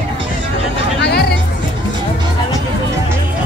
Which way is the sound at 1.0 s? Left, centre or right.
Left.